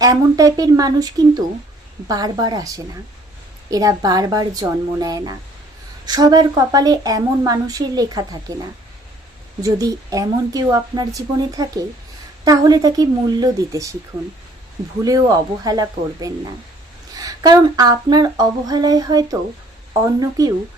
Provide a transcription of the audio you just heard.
এমন টাইপের মানুষ কিন্তু বারবার আসে না, এরা বারবার জন্ম নেয় না। সবার কপালে এমন মানুষের লেখা থাকে না। যদি এমন কেউ আপনার জীবনে থাকে, তাহলে তাকে মূল্য দিতে শিখুন, ভুলেও অবহেলা করবেন না, কারণ আপনার অবহেলায় হয়তো অন্য কেউ।